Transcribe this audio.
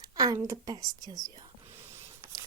I'm the best yazıyor.